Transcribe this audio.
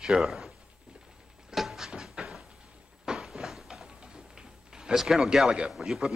Sure. That's Colonel Gallagher. Will you put